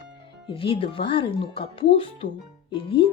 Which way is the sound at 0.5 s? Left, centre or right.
Left.